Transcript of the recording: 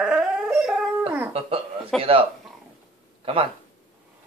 Let's get up. Come on.